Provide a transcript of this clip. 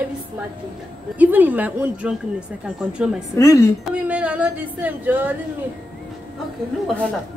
Very smart drinker. Even in my own drunkenness, I can control myself. Really? Women are not the same, Joe. Leave me. Okay, no wahala.